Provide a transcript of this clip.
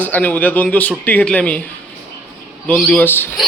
आणि उद्या 2 दिवस सुट्टी घेतली मी, 2 दिवस.